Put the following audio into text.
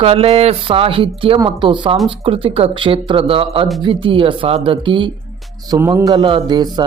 ಕಲೆ, ಸಾಹಿತ್ಯ ಮತ್ತು ಸಾಂಸ್ಕೃತಿಕ ಕ್ಷೇತ್ರದ ಅದ್ವಿತೀಯ ಸಾಧಕಿ ಸುಮಂಗಲಾ ದೇಸಾಯಿ.